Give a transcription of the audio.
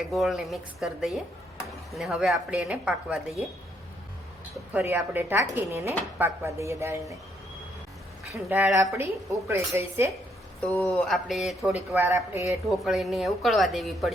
ગોળને mix કરી દઈએ ને હવે આપણે એને પાકવા દઈએ. તો ફરી આપણે ઢાંકીને એને પાકવા દઈએ દાળને. દાળ આપણી ઉકળી ગઈ છે, તો આપણે થોડીક વાર આપણે ઢોકળીને ઉકળવા દેવી પડશે.